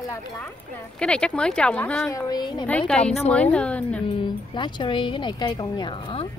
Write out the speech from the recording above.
Là lá nè. Cái này chắc mới trồng ha. Cherry, này thấy cây nó mới lên nè. Ừ, lá cherry, cái này cây còn nhỏ.